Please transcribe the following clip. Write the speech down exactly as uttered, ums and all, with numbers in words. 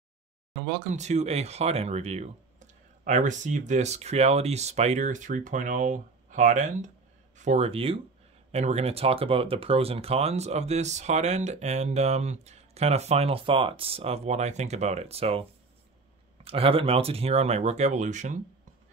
And welcome to a Hotend review. I received this Creality Spider three point oh Hotend for review, and we're gonna talk about the pros and cons of this hotend and um, kind of final thoughts of what I think about it. So I have it mounted here on my Rook Evolution.